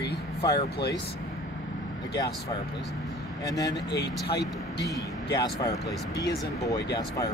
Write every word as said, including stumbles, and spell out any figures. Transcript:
Fireplace, a gas fireplace, and then a type B gas fireplace. B as in boy, gas fireplace.